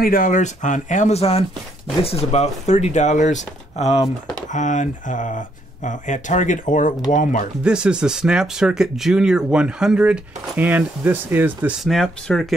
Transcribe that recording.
$20 on Amazon. This is about $30 at Target or Walmart. This is the SnapCircuit Junior 100, and this is the SnapCircuit